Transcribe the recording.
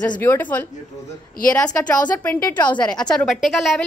This beautiful. ये रहा इसका trouser, printed trouser है। अच्छा, दुपट्टे का लेवल।